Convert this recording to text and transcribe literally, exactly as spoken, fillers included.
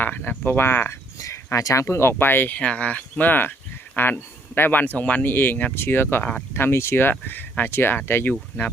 นะเพราะว่า อ่าช้างเพิ่งออกไปอ่าเมื่ออาได้วันสองวันนี้เองนะครับ เชื้อก็อาจถ้ามีเชื้ออาเชื้ออาจจะอยู่นะครับ